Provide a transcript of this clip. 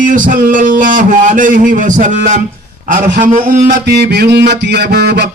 صلى الله عليه وسلم أرحم أمتي بأمتي أبو.